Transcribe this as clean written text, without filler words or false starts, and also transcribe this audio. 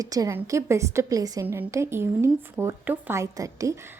చేయడానికి best place ఏంటంటే evening 4 to 5:30.